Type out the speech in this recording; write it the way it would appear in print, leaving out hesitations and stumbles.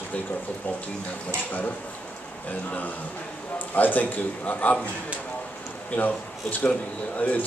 Make our football team that much better. And I think I'm, you know, it's going to be.